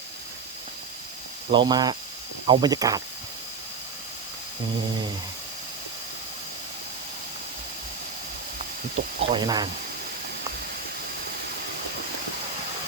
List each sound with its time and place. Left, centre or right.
1.5 s speech: centre
9.0 s speech: centre